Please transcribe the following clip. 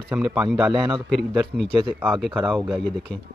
से हमने पानी डाला है ना, तो फिर इधर नीचे से आके खड़ा हो गया, ये देखें।